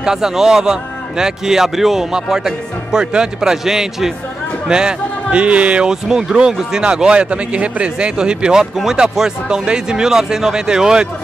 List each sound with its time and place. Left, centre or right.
0.0 s a man's voice: centre
5.9 s a man's voice: centre